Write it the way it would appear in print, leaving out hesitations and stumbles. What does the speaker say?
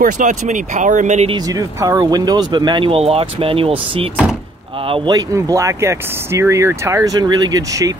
Course, not too many power amenities. You do have power windows, but manual locks, manual seats. White and black exterior. Tires are in really good shape.